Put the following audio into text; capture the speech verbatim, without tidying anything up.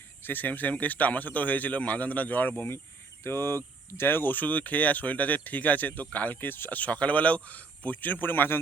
সে same same কেসটা আমার সাথেও হয়েছিল, মাথা যন্ত্রণা, জ্বর, বমি। তো যাই হোক, ওষুধ খেয়ে আর শরীরটা যে ঠিক আছে। তো কালকে সকালবেলাও প্রচুর পরিমাণ মাথা।